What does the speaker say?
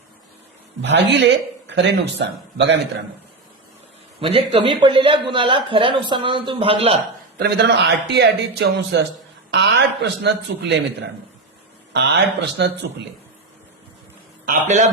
भागिले खरे नुकसान. बघा मित्रांनो, म्हणजे कमी पडलेल्या गुणाला खऱ्या नुकसानातून भागलात तर मित्रांनो, आठी आठी 64, 8 प्रश्न चुकले मित्रांनो, 8 प्रश्न चुकले. आपल्याला.